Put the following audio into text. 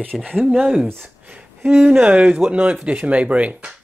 Who knows? Who knows what 9th edition may bring?